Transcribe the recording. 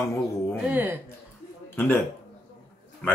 거고. 네. 근데.